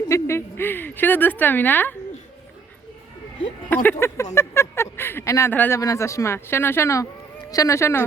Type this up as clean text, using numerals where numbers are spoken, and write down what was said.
শুধু দুষ্টামি না? না, ধরা যাবে না চশমা। শোনো শোনো শোনো শোনো।